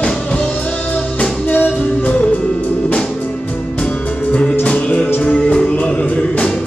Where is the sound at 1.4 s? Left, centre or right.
Left.